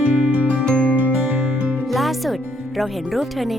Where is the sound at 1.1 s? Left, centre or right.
Centre.